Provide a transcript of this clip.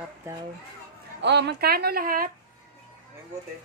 Daw. Oh, magkano lahat? Yung bote.